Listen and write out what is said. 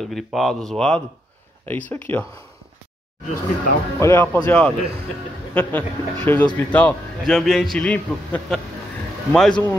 Gripado, zoado. É isso aqui, ó. De hospital. Olha aí, rapaziada. Cheiro de hospital, de ambiente limpo. Mais um.